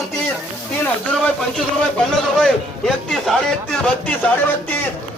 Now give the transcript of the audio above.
30, 3000 रुपये, 25 रुपये, 50 रुपये, 31, 31.5, 32, 32.5.